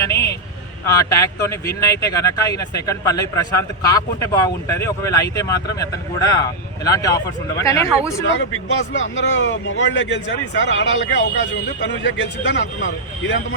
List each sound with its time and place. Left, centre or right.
0.0 s speech: centre
9.0 s speech: left